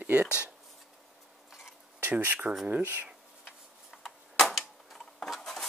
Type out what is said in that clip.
It. Two screws.